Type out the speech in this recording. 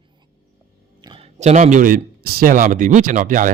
ကျွန်တော်မျိုးတွေရှင်းလားမသိဘူးကျွန်တော်ပြတယ